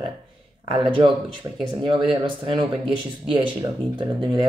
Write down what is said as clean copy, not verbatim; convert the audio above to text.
alla Djokovic, perché se andiamo a vedere l'Australian Open 10 su 10 l'ha vinto nel 2008.